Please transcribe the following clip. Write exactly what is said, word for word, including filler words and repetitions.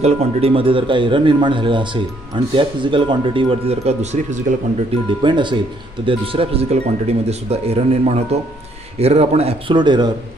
क्वांटिटीमध्ये जर का एरर निर्माण झालेला असेल आणि त्या फिजिकल क्वांटिटीवरती जर का दुसरी physical quantity depend असेल, तर त्या दुसऱ्या फिजिकल क्वांटिटीमध्ये सुद्धा एरर निर्माण होतो. एरर आपण ॲब्सोल्यूट एरर.